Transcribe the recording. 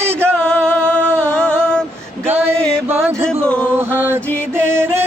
গান, গায়ে বাঁধবো হাজিদের।